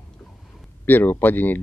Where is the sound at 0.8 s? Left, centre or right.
Left.